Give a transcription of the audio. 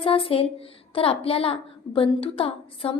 असेल तर आपल्याला बंधुता,